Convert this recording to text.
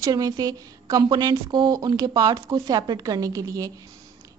में से कंपोनेंट्स को, उनके पार्ट्स को सेपरेट करने के लिए।